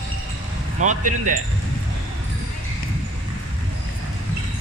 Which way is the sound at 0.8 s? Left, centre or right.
Right.